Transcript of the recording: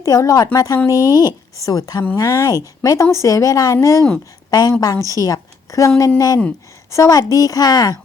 เตี๋ยวหลอดมาทางนี้ สูตรทำง่าย ไม่ต้องเสียเวลานึ่ง แป้งบางเฉียบ เครื่องแน่น ๆ สวัสดีค่ะ